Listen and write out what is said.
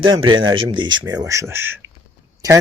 Birdenbire enerjim değişmeye başlar.